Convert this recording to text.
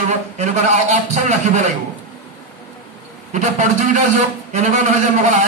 এনেকুৱা অপশ্যন ৰাখিব লাগিব। এতিয়া প্ৰতিযোগিতাৰ যুগ, এনেকুৱা নহয় যে মই অকল।